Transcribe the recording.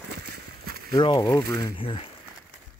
They're all over in here.